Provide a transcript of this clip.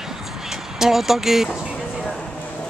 Oh, doggy.